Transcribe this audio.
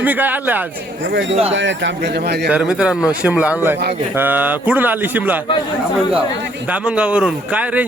तुम्ही काय आणलंय आज? तर मित्रांनो, शिमला आणलाय. कुठून आली शिमला? धामणगाववरून. काय रेंज?